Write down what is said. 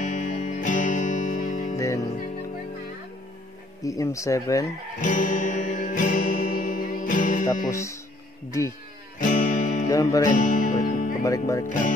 Then EM7, tapos D. Ganun pa rin, pabalik-balik lang.